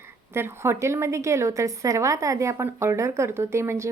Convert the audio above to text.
तर हॉटेलमध्ये गेलो तर सर्वात आधी आपण ऑर्डर करतो ते म्हणजे.